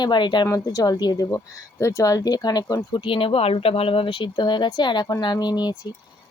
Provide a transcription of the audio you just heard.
এবার এটার মধ্যে জল দিয়ে দেবো। তো জল দিয়ে খানিকক্ষণ ফুটিয়ে নেব। আলুটা ভালোভাবে সিদ্ধ হয়ে গেছে আর এখন নামিয়ে নিয়েছি।